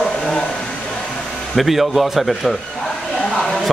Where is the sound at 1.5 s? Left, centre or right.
Centre.